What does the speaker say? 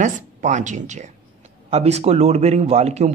-5 inch है। अब इसको लोड बेयरिंग वाल क्यों?